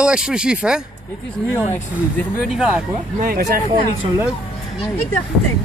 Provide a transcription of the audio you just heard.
Heel exclusief, hè? Dit is heel exclusief. Dit gebeurt niet vaak, hoor. Nee, wij zijn gewoon niet zo leuk. Nee. Ik dacht meteen.